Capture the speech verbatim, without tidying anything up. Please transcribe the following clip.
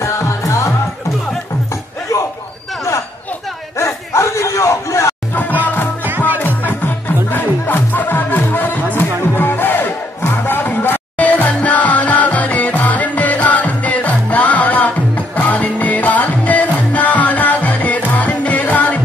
അറിഞ്ഞില്ലയോ?